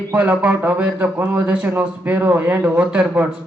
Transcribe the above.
People about aware the conversation of sparrow and other birds.